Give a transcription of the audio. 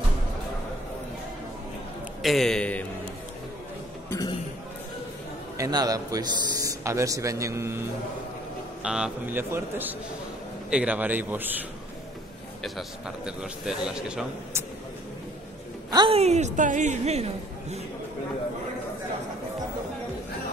E nada, pois a ver se veñen a familia Fuertes e gravareivos esas partes dos Teslas que son. Ai, está aí, mira.